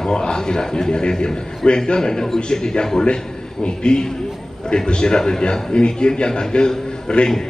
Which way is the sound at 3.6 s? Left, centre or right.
Left.